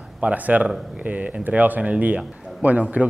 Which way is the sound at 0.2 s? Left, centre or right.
Right.